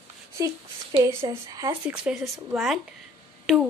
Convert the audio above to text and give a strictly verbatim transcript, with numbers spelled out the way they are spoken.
Six faces, has six faces. One, two.